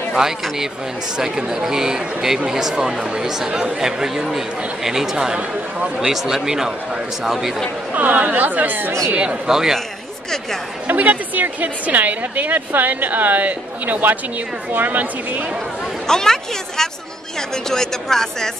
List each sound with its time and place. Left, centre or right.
0.1 s speech: centre
5.1 s speech: centre
7.9 s a woman's voice: right
9.1 s speech: right
9.5 s speech: centre
10.9 s a woman's voice: right
16.1 s speech: centre